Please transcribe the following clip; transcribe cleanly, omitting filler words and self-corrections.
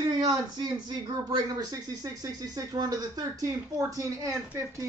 Continuing on CNC group break number 66, 66. We're on to the 13, 14, and 15.